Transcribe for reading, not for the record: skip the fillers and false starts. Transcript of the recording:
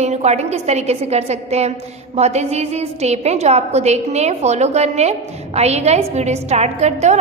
Recording किस तरीके से कर सकते हैं। बहुत ही ईजी स्टेप हैं जो आपको देखने हैं, फॉलो करने हैं। आइए guys video start करते हैं और।